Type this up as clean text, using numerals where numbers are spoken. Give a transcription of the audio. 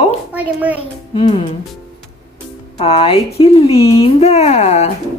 Olha, mãe. Ai, que linda!